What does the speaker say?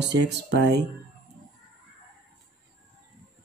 X by.